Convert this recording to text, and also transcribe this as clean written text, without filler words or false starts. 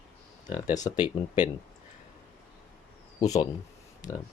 นะแต่สติมันเป็น กุศล นะ